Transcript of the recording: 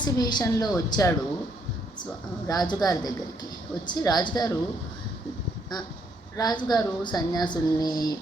వేషంలో వచ్చాడు రాజుగారి దగ్గరికి. వచ్చి రాజుగారు సన్యాసుల్ని.